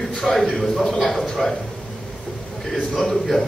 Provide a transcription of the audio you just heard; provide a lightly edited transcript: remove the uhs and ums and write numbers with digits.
We've tried, you know, it's not for lack of trying. Okay, it's not that we have